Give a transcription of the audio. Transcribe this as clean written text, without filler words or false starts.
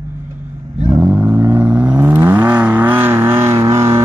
Yürü.